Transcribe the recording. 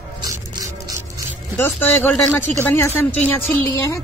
दोस्तों ये गोल्डन मच्छी के बढ़िया से हम चुइया छील लिए हैं।